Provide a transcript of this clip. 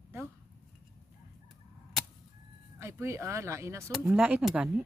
Daw. Ay puy, lain na sul. Lain na gani.